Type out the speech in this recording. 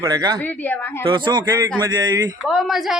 પડે કા? તો શું, કેવી મજા આવી? બહુ મજા.